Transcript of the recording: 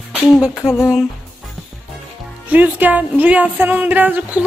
Bin bakalım. Rüzgar, Rüya sen onu birazcık kullan.